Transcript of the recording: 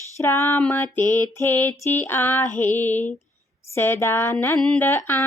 श्राम तेथेची आहे. सदानंद.